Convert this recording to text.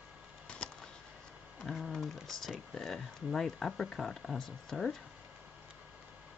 And let's take the light apricot as a third.